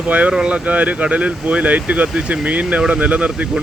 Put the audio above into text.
Fibre വള്ളക്കാർ കടലിൽ പോയി light കത്തിച്ച് മീനിനെ അവിടെ നിലനിർത്തിക്കൊണ്ട്.